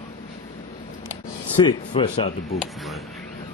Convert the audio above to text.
Tick fresh out the booth, man.